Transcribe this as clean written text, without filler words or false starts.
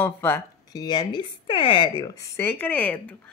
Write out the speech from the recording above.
Que é mistério, segredo.